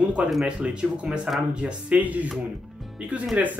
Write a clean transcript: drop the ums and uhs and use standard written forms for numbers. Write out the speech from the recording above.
Quadrimestre letivo começará no dia 6 de junho e que os ingressantes